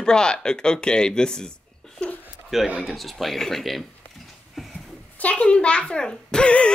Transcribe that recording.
Hot. Okay, this is... I feel like Lincoln's just playing a different game. Check in the bathroom.